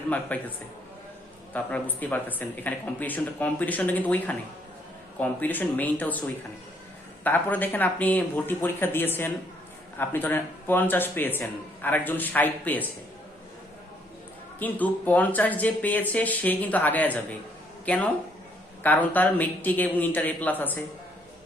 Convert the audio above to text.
Mark পাইতেছে। তো আপনারা বুঝতেই পারতেছেন এখানে কম্পিটিশনটা কিন্তু ওইখানে, কম্পিটিশন মেইনটা হচ্ছে ওইখানে। তারপরে দেখেন আপনি ভর্তি পরীক্ষা দিয়েছেন, আপনি ধরেন 50 পেয়েছেন, আর একজন 60 পেয়েছে, কিন্তু 50 যে পেয়েছে সে কিন্তু আগায় যাবে। কেন? কারণ তার মেট্রিক এবং ইন্টার A+ আছে।